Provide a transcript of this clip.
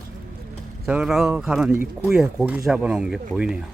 들어가는 입구에 고기 잡아놓은 게 보이네요.